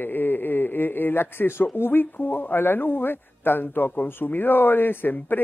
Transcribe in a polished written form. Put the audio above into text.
El acceso ubicuo a la nube, tanto a consumidores, empresas.